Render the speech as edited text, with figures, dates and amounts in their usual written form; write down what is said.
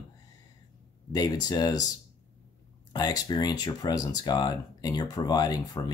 David says, I experience your presence, God, and you're providing for me.